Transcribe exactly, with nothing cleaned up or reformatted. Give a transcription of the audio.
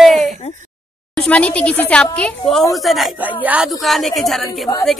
दुश्मनी थी किसी से आपकी? बहुत से नहीं भैया, दुकान के जरन के मारे।